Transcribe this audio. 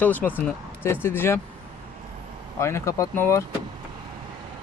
Çalışmasını test edeceğim. Ayna kapatma var.